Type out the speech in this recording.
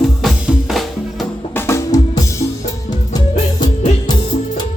(no speech)